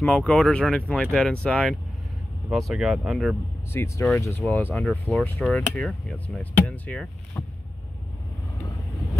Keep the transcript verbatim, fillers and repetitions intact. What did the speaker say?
Smoke odors or anything like that inside. We've also got under seat storage as well as under floor storage here. You got some nice bins here.